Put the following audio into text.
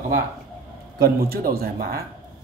Các bạn cần một chiếc đầu giải mã.